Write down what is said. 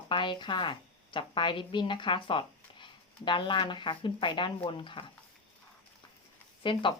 ไปค่ะจับปลายริบบิ้นนะคะ สอด ด้านล่างนะคะ ขึ้นไปด้านบนค่ะ เส้นต่อ